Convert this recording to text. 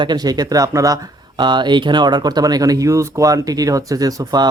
থাকেন, সেই ক্ষেত্রে আপনারা এইখানে অর্ডার করতে পারেন। এখানে হিউজ কোয়ান্টিটির হচ্ছে যে সোফা।